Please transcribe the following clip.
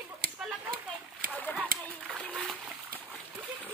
Palakaw kay. Pagdara kay.